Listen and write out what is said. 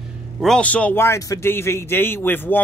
We're also wired for DVD with